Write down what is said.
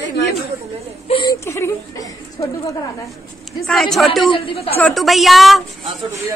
छोटू का कराना है। कहाँ है छोटू? छोटू भैया।